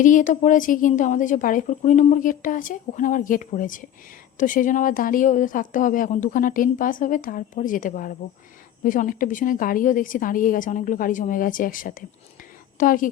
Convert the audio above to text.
বেরিয়ে তো পড়েছি, কিন্তু আমাদের যে বারুইপুর 20 নম্বর গেটটা আছে ওখানে আবার গেট পড়েছে, তো সেই জন্য আবার দাঁড়িয়েও থাকতে হবে। এখন দুখানা ট্রেন পাস হবে, তারপর যেতে পারবো। বেশ অনেকটা পিছনে গাড়িও দেখছি দাঁড়িয়ে গেছে, অনেকগুলো গাড়ি জমে গেছে একসাথে। তো আর কি।